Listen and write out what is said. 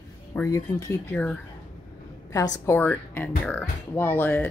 where you can keep your passport and your wallet.